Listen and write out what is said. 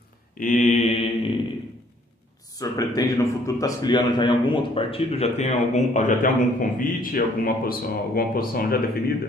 E o senhor pretende no futuro estar se filiando já em algum outro partido? Já tem algum convite, alguma posição já definida?